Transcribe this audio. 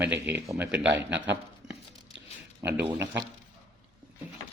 ไม่ได้เฮก็ไม่เป็นไรนะครับ มาดูนะครับ